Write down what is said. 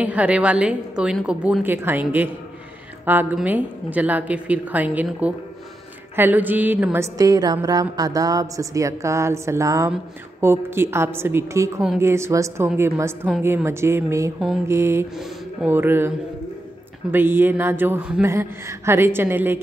हरे वाले, तो इनको भून के खाएंगे, आग में जला के फिर खाएंगे इनको। हेलो जी, नमस्ते, राम राम, आदाब, सत श्री अकाल, सलाम। होप कि आप सभी ठीक होंगे, स्वस्थ होंगे, मस्त होंगे, मज़े में होंगे। और भाई ये ना जो मैं हरे चने लेके।